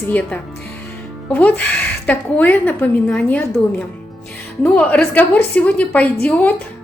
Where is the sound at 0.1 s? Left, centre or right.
Left.